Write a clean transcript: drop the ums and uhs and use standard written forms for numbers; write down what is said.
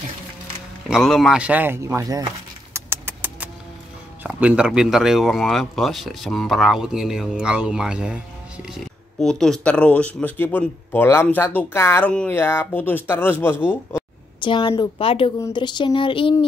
Ngelu Mas iki Mas. Sak pinter-pintere wong, Bos, semrawut ngene ngelu Mas. Putus terus meskipun bolam satu karung ya putus terus, bosku. Jangan lupa dukung terus channel ini.